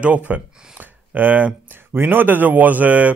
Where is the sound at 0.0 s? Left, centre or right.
Right.